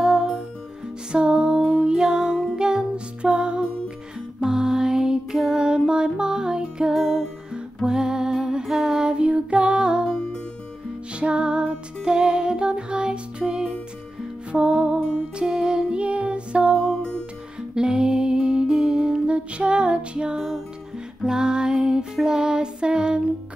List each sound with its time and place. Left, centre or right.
0.0 s music: centre
1.1 s music: right
1.6 s music: right
1.9 s music: centre
6.9 s music: centre
7.5 s music: centre
9.1 s music: right
11.1 s music: right
17.7 s music: right